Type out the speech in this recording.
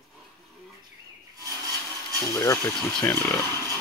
Well, they are fixing to sand it up.